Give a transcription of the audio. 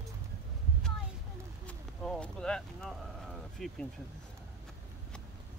Oh, look at that. No, a few pinches.